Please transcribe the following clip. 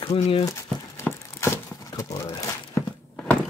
Acuna, a couple of